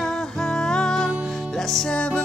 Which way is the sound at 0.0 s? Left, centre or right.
Centre.